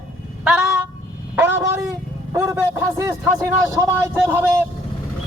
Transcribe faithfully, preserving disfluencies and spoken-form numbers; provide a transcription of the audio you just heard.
তারা বরাবরই পূর্বে ফ্যাসিস্ট হাসিনার সময় যেভাবে।